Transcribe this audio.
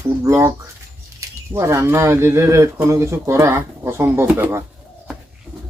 Food blog বা রান্না related কোনো কিছু করা অসম্ভব ব্যাপার।